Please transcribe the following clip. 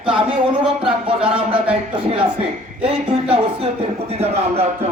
তো আমি অনুরোধ রাখবো, যারা আমরা দায়িত্বশীল আছি, এই দুইটা ওসিয়তের প্রতি যেন আমরা।